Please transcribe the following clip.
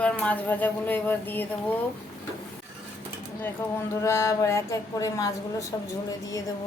এবার মাছ ভাজাগুলো এবার দিয়ে দেবো। দেখো বন্ধুরা, এবার এক এক করে মাছগুলো সব ঝোলে দিয়ে দেবো।